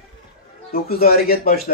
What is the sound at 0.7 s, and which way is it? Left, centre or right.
Speech, left.